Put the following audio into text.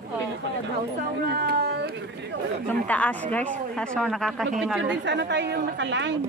Yung taas, guys. Kaso nakakahingal na. Din sana tayo yung naka-line.